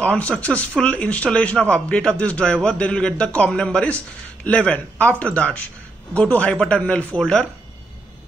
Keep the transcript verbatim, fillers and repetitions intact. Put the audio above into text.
On successful installation of update of this driver, then you'll get the C O M number is eleven. After that, go to hyperterminal folder.